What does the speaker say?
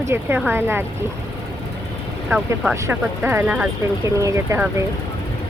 যেতে হয় না আর কি, কাউকে ভরসা করতে হয় না, হাজবেন্ডকে নিয়ে যেতে হবে।